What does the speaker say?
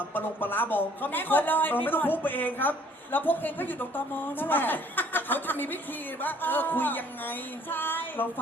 ปลาลงปลาร้าบอง เขามี ได้หมดเลย เราไม่ต้องพกไปเองครับ แล้วพกเองก็อยู่ตรงตมนั่นแหละแต่เขาจะมีวิธีว่าเออคุยยังไง ใช่ เรา